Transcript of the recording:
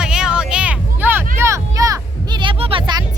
เค โอเค โยโยโย นี่เดี๋ยวผู้ประสาน